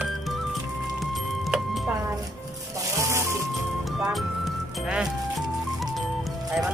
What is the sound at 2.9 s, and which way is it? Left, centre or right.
Music, right.